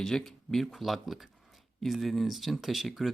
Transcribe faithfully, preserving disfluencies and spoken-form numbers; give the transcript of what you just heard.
Bir kulaklık. İzlediğiniz için teşekkür ederim.